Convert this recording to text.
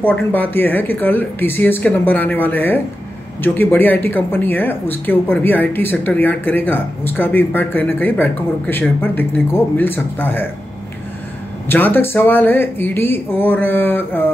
Important बात यह है कि कल TCS के नंबर आने वाले हैं, जो कि बड़ी IT company है, उसके ऊपर भी IT sector react करेगा, उसका भी इम्पैक्ट कहीं ना कहीं ब्राइटकॉम ग्रुप के शेयर पर देखने को मिल सकता है। जहाँ तक सवाल है ईडी और